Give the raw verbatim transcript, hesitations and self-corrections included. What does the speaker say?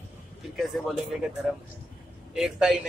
फिर कैसे बोलेंगे कि धर्म है? एकता ही नहीं।